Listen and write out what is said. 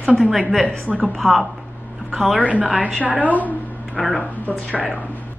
Something like this, like a pop of color in the eyeshadow. I don't know, let's try it on.